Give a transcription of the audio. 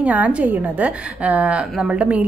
ഞാൻ ചെയ്യണത് നമ്മളുടെ മീൽ